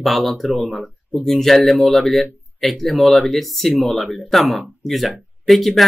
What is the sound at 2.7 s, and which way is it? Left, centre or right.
Speech, centre.